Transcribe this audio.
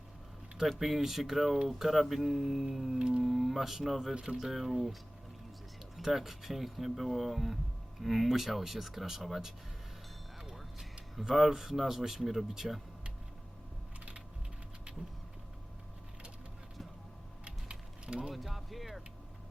Tak pięknie się grało. Karabin maszynowy to był. Tak pięknie było. Musiało się skraszować. Valve, na złość mi robicie. Molotov here.